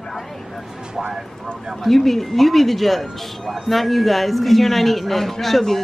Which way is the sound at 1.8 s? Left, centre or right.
Centre.